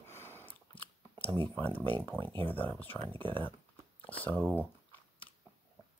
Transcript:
Let me find the main point here that I was trying to get at. So,